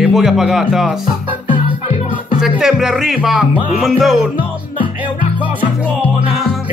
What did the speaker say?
E voi che pagate? Settembre arriva, un mondone. Nonna è una cosa buona.